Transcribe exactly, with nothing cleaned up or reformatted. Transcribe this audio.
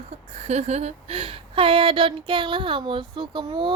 ใครอะโดนแกล้งแล้วหาหมอสู้กะมู